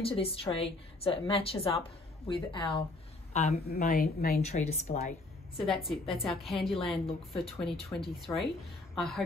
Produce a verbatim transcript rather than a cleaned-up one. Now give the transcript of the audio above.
Into this tree so it matches up with our um, main, main tree display. So that's it. That's our Candyland look for twenty twenty-three. I hope